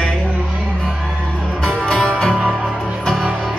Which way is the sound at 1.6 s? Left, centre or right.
Centre.